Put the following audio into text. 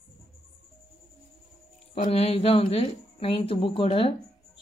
பாருங்கள், இதுதான் வந்து 9th புக்கோட.